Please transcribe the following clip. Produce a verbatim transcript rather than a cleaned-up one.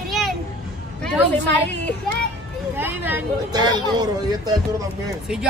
Yo soy Marí. Este es el duro y este es el duro también. Sí, yo.